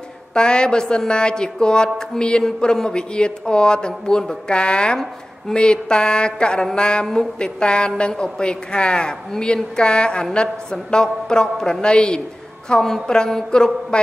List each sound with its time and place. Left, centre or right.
0.3 s a woman's voice: centre